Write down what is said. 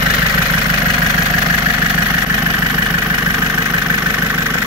(no speech)